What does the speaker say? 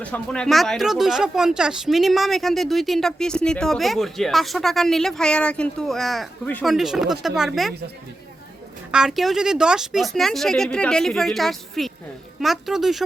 সম্পূর্ণ একদম মাত্র 250 মিনিমাম। এখান থেকে দুই তিনটা পিস নিতে হবে। 500 টাকা নিলে ভাইয়ারা কিন্তু কন্ডিশন করতে পারবে। আর কেউ যদি 10 পিস নেন, সেক্ষেত্রে delivery charge free. মাত্র 200।